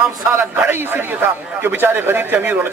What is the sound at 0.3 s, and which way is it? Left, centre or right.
A man's voice, right.